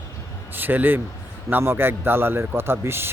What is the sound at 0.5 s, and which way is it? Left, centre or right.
A man's voice, right.